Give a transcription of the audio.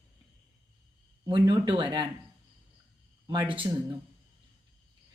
മുന്നോട്ട് വരാൻ മടിച്ചു നിന്നു.